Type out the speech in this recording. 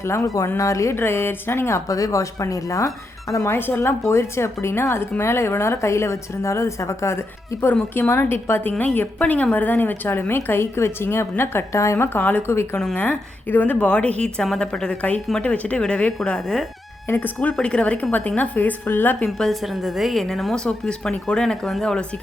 உங்களுக்கு 1 ஹவர்லேயே ட்ரை ஆயிடுச்சுன்னா நீங்கள் அப்போவே வாஷ் பண்ணிடலாம். அந்த மாய்ஸ்சர்லாம் போயிடுச்சு அப்படின்னா அதுக்கு மேலே எவ்வளோ நேரம் கையில் வச்சுருந்தாலும் அது செவக்காது. இப்போ ஒரு முக்கியமான டிப் பார்த்தீங்கன்னா, எப்போ நீங்கள் மருதாணி வச்சாலுமே கைக்கு வச்சிங்க அப்படின்னா கட்டாயமாக காலுக்கும் வைக்கணுங்க. இது வந்து பாடி ஹீட் சம்மந்தப்பட்டது, கைக்கு மட்டும் வச்சுட்டு விடவே கூடாது. எனக்கு ஸ்கூல் படிக்கிற வரைக்கும் பார்த்தீங்கன்னா ஃபேஸ் ஃபுல்லாக பிம்பிள்ஸ் இருந்தது. என்னென்னமோ சோப் யூஸ் பண்ணி கூட எனக்கு வந்து அவ்வளோ சீக்கிரம்.